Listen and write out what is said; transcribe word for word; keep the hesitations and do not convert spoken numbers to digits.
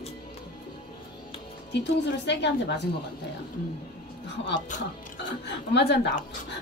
뒤통수를 세게 한 대 맞은 것 같아요. 음. 아파. 안 맞았는데 아파.